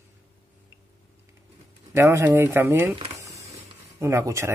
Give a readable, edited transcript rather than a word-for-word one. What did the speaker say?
Le vamos a añadir también una cucharadita.